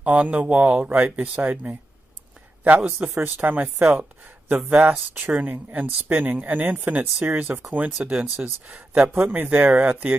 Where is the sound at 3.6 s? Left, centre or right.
Right.